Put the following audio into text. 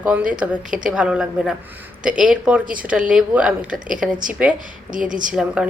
কম দিই তবে খেতে ভালো লাগবে না। তো এরপর কিছুটা লেবু আমি একটা এখানে চিপে দিয়ে দিচ্ছিলাম, কারণ।